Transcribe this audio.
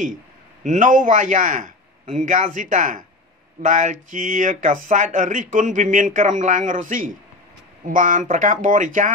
Novaya Gazeta ដែលជាកាសែតរិះគន់វិមានក្រំឡាំងរុស្ស៊ី បានប្រកាសបរិច្ចាគ។